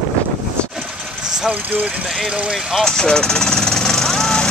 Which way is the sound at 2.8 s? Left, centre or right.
Centre.